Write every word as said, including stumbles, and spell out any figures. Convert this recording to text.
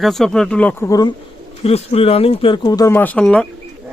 দেখাচ্ছি, আপনারা একটু লক্ষ্য করুন। ফিরোজপুরি রানিং পেয়ার কবুতর, মাশাল্লাহ।